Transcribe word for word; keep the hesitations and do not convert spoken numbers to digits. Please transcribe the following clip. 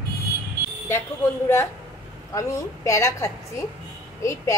দেখো বন্ধুরা, আমি প্যারা খাচ্ছি। এই।